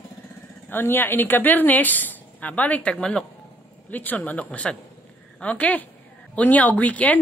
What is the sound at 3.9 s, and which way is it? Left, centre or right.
A woman's voice, left.